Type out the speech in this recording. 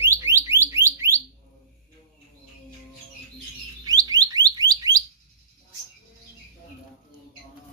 (no speech)